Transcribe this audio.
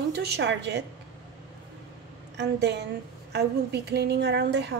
Going to charge it, and then I will be cleaning around the house.